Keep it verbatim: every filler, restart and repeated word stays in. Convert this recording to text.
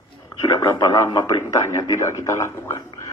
Sudah berapa lama perintahnya tidak kita lakukan?